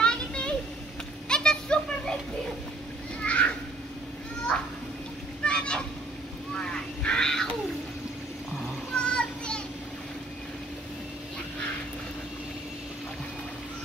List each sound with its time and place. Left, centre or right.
0.0 s a sound: centre
1.3 s children playing: centre
3.3 s cat: centre
5.4 s boat: centre
6.5 s a sound: centre
8.9 s children playing: centre